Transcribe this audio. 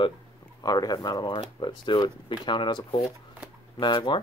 But I already had Malamar, but still would be counted as a pull. Magmar.